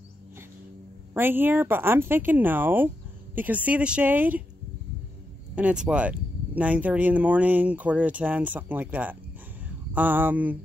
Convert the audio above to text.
Right here, but I'm thinking no, because see the shade? And it's what, 9:30 in the morning, quarter to 10, something like that.